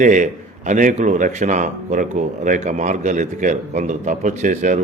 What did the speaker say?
అనేకులు రక్షణ కొరకు అనేక మార్గాలు ఎతికారు. కొందరు తపస్సు చేశారు.